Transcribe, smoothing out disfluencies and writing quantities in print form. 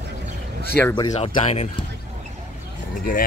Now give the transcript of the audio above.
See, everybody's out dining. In the good